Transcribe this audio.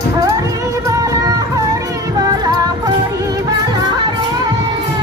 Hari.